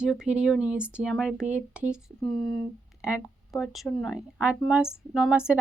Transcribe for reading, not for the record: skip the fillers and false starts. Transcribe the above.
ফিরিয়েও নিয়ে এসেছি। আমার বিয়ের ঠিক 1 বছর নয়, 8 মাস 9 মাসের।